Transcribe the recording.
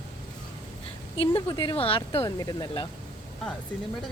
ഇന്ന് പുതിയൊരു വാർത്ത വന്നിരുന്നല്ലോ. ആ സിനിമയുടെ.